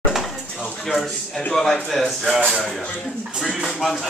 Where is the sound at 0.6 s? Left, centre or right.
Left.